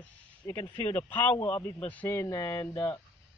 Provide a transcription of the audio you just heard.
You can feel the power of this machine and.